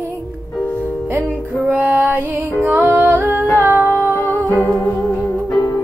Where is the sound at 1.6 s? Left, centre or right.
Right.